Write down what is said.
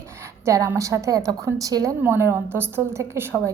যারা আমার সাথে এতক্ষণ ছিলেন, মনের অন্তঃস্থল থেকে সবাই।